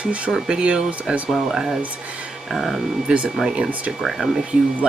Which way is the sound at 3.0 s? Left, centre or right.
Right.